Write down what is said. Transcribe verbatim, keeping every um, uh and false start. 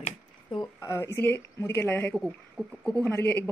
तो इसीलिए मोदी केयर लाया है कुकू। कुकू हमारे लिए एक।